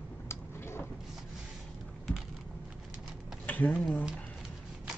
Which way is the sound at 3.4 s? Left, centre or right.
Centre.